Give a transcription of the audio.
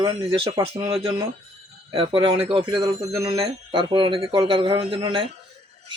নিজস্ব পার্সোনালের জন্য, এরপরে অনেকে অফিস আদালতের জন্য নেয়, তারপরে অনেকে কলকারখানার জন্য নেয়।